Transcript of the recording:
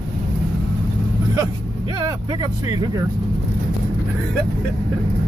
Yeah, pick up speed, who cares?